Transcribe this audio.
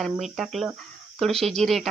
मीठ टाकलं, थोडेसे जिरे.